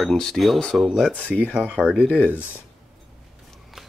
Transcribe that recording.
Hardened steel, so let's see how hard it is.